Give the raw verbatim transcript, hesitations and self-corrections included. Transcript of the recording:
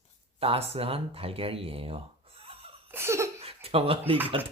따스한 달걀이에요. 병아리가.